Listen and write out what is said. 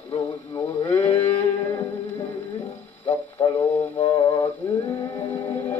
Rosen, oh hey, la paloma.